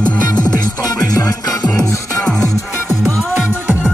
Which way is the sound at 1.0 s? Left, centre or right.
Left.